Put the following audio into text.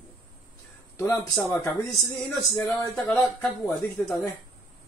トランプさんは確実に命狙われたから覚悟はできてたね。